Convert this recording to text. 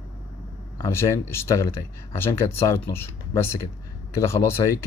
علشان اشتغلت اهي، عشان كانت الساعة 12 بس كده. كده خلاص اهي.